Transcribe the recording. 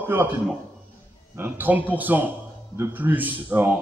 Plus rapidement. 30% de plus en